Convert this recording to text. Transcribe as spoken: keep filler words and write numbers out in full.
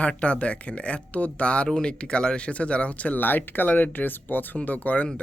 কালারটা দেখেন, এত দারুণ একটি কালার এসেছে। যারা হচ্ছে লাইট কালারের ড্রেস পছন্দ করেন।